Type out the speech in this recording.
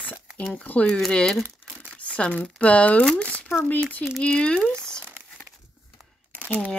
Included some bows for me to use.